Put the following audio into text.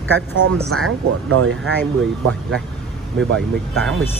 Cái form dáng của đời 2017 này, 17, 18, 16.